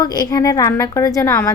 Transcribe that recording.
এখানে রান্না করার জন্য।